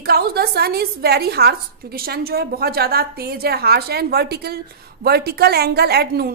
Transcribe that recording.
Because the sun is very harsh, क्योंकि सन जो है बहुत ज्यादा तेज है, harsh and vertical angle at noon.